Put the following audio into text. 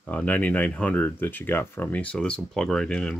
9900 that you got from me. So this will plug right in and